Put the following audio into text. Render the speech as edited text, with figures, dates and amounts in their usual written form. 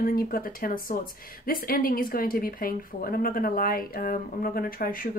And then you've got the Ten of Swords. This ending is going to be painful, and I'm not going to lie, I'm not going to try to